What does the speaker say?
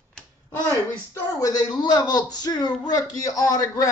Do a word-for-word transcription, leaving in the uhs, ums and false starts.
All right, we start with a level two rookie autograph.